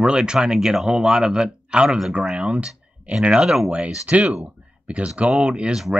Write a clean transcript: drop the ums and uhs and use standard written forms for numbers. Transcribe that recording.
Really trying to get a whole lot of it out of the ground and in other ways too, because gold is